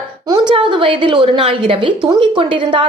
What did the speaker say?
மூன்றாவது வயதில் ஒரு நாள் இரவில் தூங்கிக் கொண்டிருந்தார்.